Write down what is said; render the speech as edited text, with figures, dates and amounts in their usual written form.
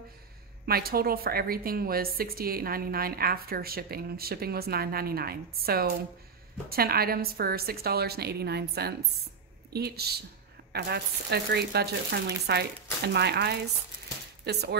My total for everything was $68.99 after shipping. Shipping was $9.99. So 10 items for $6.89 each. That's a great budget-friendly site in my eyes. This order.